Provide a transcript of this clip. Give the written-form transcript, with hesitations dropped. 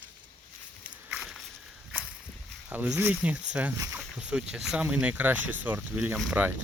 Але з літніх це, по суті, самий найкращий сорт Вільям Прайд.